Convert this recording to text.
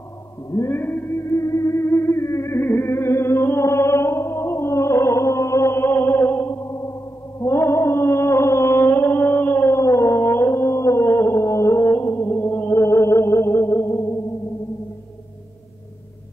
(no speech)